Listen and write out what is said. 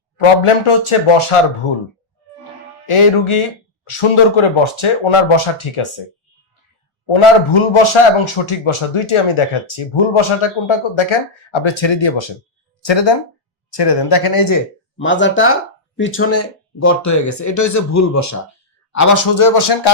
প্রবলেমটা হচ্ছে বসার ভুল। এই রুগী সুন্দর করে বসছে, ওনার বসা ঠিক আছে। ওনার ভুল বসা এবং সঠিক বসা দুইটি আমি দেখাচ্ছি। ভুল বসাটা কোনটা দেখেন, আপনি ছেড়ে দিয়ে বসেন, ছেড়ে দেন, ছেড়ে দেন। দেখেন এই যে মাজাটা পিছনে গর্ত হয়ে গেছে, এটা হচ্ছে ভুল বসা। আবার সোজা হয়ে বসেন।